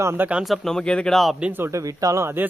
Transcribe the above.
அந்த கான்செப்ட் நமக்கு எதுக்குடா அப்படின்னு சொல்லிட்டு விட்டாலும் அதே.